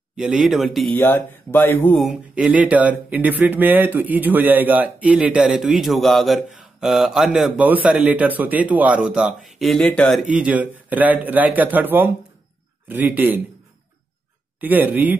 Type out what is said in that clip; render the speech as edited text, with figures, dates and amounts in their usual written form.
LETTER, by whom a letter, indefinite में है तो इज हो जाएगा, ए लेटर है तो इज होगा, अगर अन्य बहुत सारे लेटर्स होते तो आर होता। A letter is write, write का third form written, ठीक है,